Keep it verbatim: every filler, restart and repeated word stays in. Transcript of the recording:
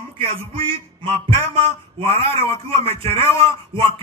Waamke asubuhi mapema, walale wakiwa wamechelewa waki.